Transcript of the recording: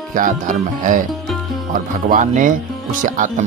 क्या धर्म है। और भगवान ने उसे आत्म।